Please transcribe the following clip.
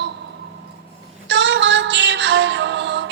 তোমাকে ভালো।